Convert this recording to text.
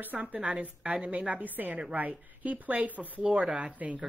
Something. I may not be saying it right. He played for Florida, I think, or